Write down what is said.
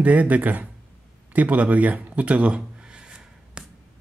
11. Τίποτα, παιδιά, ούτε εδώ.